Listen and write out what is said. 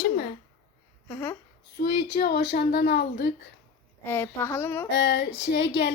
Mi? Hı hı. Su içi Oşan'dan aldık. Pahalı mı? Şeye gel.